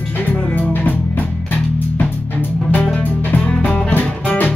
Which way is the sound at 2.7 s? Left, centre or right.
Left.